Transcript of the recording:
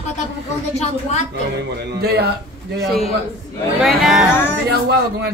Pata como con de chacuate. No, muy moreno. Yo ya Sí. Buenas. Yo ya he jugado con el.